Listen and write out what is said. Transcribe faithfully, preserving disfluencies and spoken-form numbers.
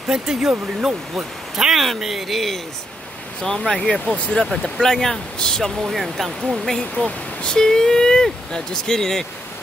Gente, you already know what time it is. So I'm right here posted up at the playa. I'm over here in Cancun, Mexico. Shit. No, just kidding, eh?